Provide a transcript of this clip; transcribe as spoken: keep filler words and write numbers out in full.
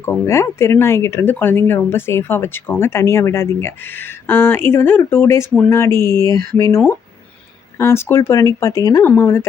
தெருநாய்கிட்டேருந்து குழந்தைங்கள ரொம்ப சேஃபாக வச்சுக்கோங்க, தனியாக விடாதீங்க. இது வந்து ஒரு டூ டேஸ் முன்னாடி மெனு. ஸ்கூல் போகிற அன்றைக்கி பார்த்தீங்கன்னா அம்மா வந்து.